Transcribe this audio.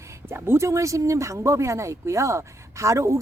자, 모종을 심는 방법이 하나 있고요. 바로.